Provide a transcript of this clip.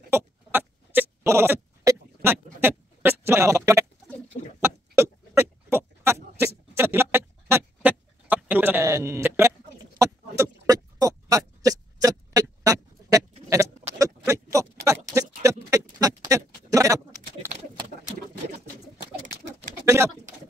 4, 5, 6, 7, 8, 9, 10. 1, 2, 3, 4, 5, 6, 7, 8, 9, 10. 1, 2, 3, 4, 5, 6, 7, 8, 9, 10. 2, 3, 4, 5, 6, 7, 8, 9, 10.